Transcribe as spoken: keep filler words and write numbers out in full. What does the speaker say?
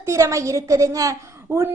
திறமை இருக்குதுங்க. உன்.